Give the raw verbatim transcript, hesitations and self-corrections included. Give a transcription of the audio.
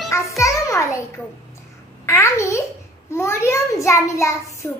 আসসালামু আলাইকুম, আমি মরিয়ম জামিলা।